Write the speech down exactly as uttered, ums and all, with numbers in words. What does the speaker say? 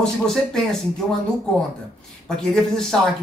Então, se você pensa em ter uma NuConta para querer fazer saque